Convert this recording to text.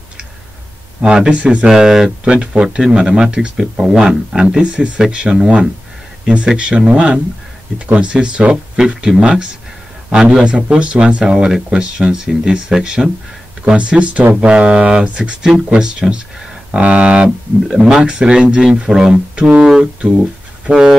This is 2014 Mathematics Paper 1, and this is section 1. In section 1, it consists of 50 marks, and you are supposed to answer all the questions in this section. It consists of 16 questions, marks ranging from 2 to 4.